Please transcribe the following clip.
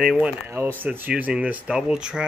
Anyone else that's using this DoubleTrack?